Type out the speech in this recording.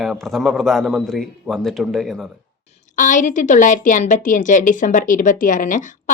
പ്രഥമ പ്രധാനമന്ത്രി വന്നിട്ടുണ്ട് എന്നത്. 1955 ഡിസംബർ 26-ന്.